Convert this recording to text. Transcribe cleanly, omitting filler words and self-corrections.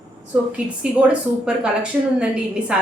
So కిడ్స్కి కూడా super collection ఉందండి. ఇన్ని.